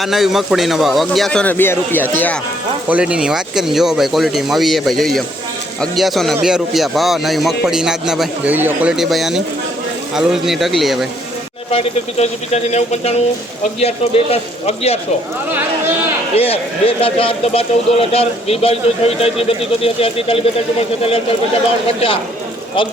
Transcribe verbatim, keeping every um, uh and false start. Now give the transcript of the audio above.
આ નવી મગફળીનો ભાવ અગિયારસો ને બે રૂપિયા થયા. ક્વોલિટીની વાત કરીને જો ભાઈ, ક્વોલિટીમાં આવી છે ભાઈ, જોઈ લો. અગિયારસો ને બે રૂપિયા ભાવ નવી મગફળીના આજના ભાઈ, જોઈ લો ક્વોલિટી ભાઈ આની. આ લૂઝની ઢગલી છે ભાઈ. પાંત્રીસ, પિચાસી, પિચાસી, નેવું, પંચાણું, અગિયારસો બે દસ, અગિયારસો એક, બે, ચાર, છ, આઠ, દસ, બાર, ચૌદ, સોળ, અઢાર, વીસ, બાવીસ, ચોવીસ, છવ્વીસ, ત્રીસ, બત્રીસ, ચોત્રીસ, સત્યાવીસ, અઠ્યાવીસ, ચાલીસ, બેતાલીસ, ચુમ્માલીસ, છેતાલીસ, અડતાલીસ, પચાસ, બાવન, પચાસ.